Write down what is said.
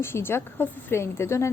Yumuşayacak, hafif rengi de dönene.